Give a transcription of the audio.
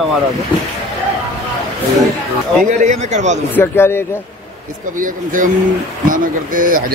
हमारा तो। ठीक है, मैं करवा दूंगा। इसका क्या रेट है? इसका भैया कम से कम ना ना करते।